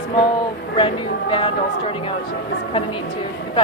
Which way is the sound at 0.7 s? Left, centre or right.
Left.